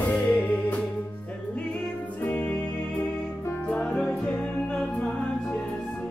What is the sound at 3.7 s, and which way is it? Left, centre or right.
Music, centre.